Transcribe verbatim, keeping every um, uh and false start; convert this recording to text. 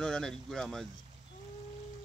Lyonna ne lijjula amazzi.